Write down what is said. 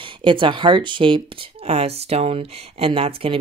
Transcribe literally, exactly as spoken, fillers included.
It's a heart-shaped uh, stone, and that's gonna